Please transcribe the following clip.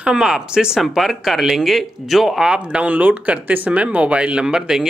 हम आपसे संपर्क कर लेंगे, जो आप डाउनलोड करते समय मोबाइल नंबर देंगे।